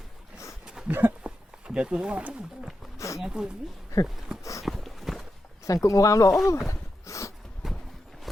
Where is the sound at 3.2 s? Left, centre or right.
Centre.